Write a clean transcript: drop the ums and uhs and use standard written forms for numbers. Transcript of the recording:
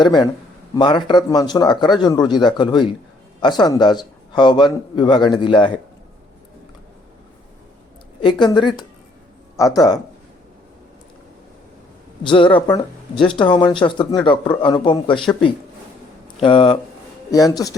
दरम्यान महाराष्ट्रात मान्सून 11 जून रोजी दाखल होईल असा अंदाज हवामान विभागाने दिला आहे. एकंदरीत आता जर आपण ज्येष्ठ हवामानशास्त्रज्ञ डॉक्टर अनुपम कश्यपी यांचं.